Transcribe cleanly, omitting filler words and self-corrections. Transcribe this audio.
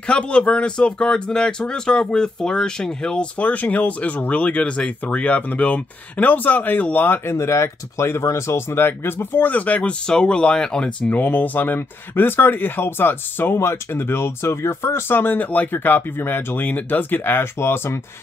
Couple of Vernusylph cards in the deck. So we're going to start off with Flourishing Hills. Flourishing Hills is really good as a 3-up in the build and helps out a lot in the deck to play the Vernusylphs in the deck because before this deck was so reliant on its normal summon, but this card, it helps out so much in the build. So if your first summon, like your copy of your Magileine, does get Ash Blossom,